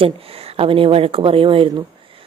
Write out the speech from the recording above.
അവനെ വഴക്കു പറയുമായിരുന്നു.